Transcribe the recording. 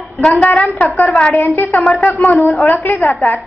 गंगाराम ठक्करवाड यांचे समर्थक म्हणून ओळखले जातात.